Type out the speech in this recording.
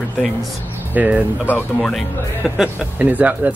Things and about the morning. And is that's